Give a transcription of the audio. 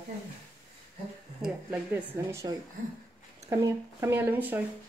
Yeah, like this. Let me show you. Come here. Come here, let me show you.